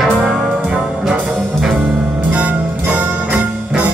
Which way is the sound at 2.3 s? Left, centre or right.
Right.